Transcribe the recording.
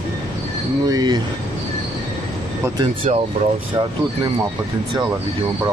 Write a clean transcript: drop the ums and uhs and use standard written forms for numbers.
Ну і потенціал брався, а тут нема потенціалу, видимо, брав.